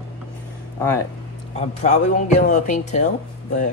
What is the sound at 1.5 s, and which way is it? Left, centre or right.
Speech, centre.